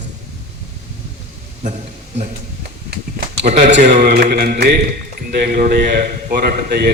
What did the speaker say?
நன்றி, நன்றி. வட்டாட்சியர் அவர்களுக்கு நன்றி. இந்த எங்களுடைய போராட்டத்தை.